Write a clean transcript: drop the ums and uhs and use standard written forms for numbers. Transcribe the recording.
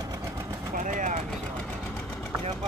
Raya.